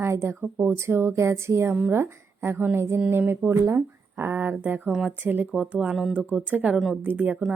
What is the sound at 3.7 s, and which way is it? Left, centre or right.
Speech, right.